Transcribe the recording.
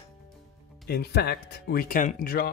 In fact, we can draw